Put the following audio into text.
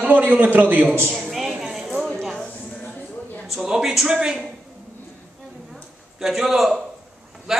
Gloria a nuestro Dios. Amén, aleluya. So don't be tripping that you're the